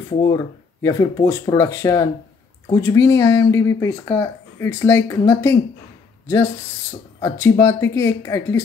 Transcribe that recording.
4 या फिर post production, कुछ भी नहीं IMDb पे इसका। It's like nothing. Just अच्छी बात है कि एक एटलीस्ट।